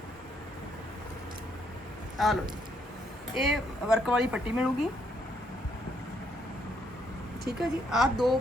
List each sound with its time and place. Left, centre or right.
2.1 s speech: centre
7.6 s speech: centre